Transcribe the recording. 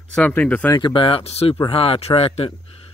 Something to think about. Super high attractant.